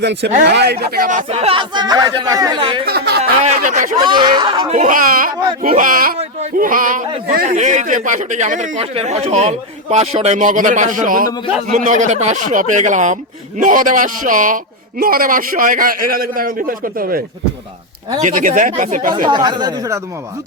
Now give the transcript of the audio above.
এই যে টাকা 500, এই যে 500 টাকা, এই যে 500 টাকা, হুহা হুহা হুহা, এই যে 500 টাকা আমাদের কষ্টের ফসল, 500 টাকা নগদে 500, নগদে 500 পেয়ে গেলাম, নগদে 500, নগদে 500। এখানে কিন্তু এখন রিফ্রেশ করতে হবে। গেছে গেছে, পাশে পাশে। 200 টাকা।